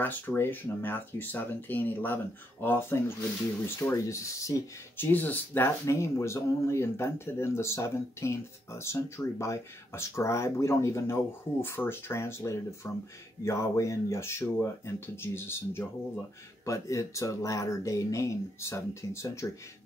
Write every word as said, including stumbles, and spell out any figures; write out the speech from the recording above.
Restoration of Matthew seventeen eleven. All things would be restored. You see, Jesus, that name was only invented in the seventeenth century by a scribe. We don't even know who first translated it from Yahweh and Yeshua into Jesus and Jehovah, but it's a latter-day name, seventeenth century.